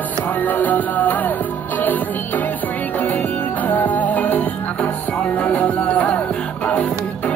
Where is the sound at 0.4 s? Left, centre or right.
Left.